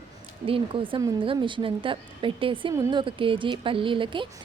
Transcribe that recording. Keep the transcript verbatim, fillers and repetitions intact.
దీనికోసం ముందుగా మిషన్ అంతా పెట్టేసి ముందు ఒక కేజీ పల్లీలకి.